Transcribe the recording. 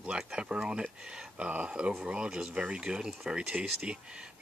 Black pepper on it. Overall, just very good, very tasty.